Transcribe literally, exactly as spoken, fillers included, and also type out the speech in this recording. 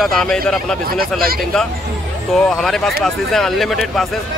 का काम है इधर, अपना बिजनेस है लाइटिंग का। तो हमारे पास पासेस हैं, अनलिमिटेड पासेस।